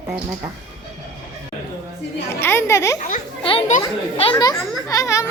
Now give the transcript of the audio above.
ആയിരുന്നു കേട്ടോ. അതെന്താ അത്? അതെന്താ? അതെന്താ?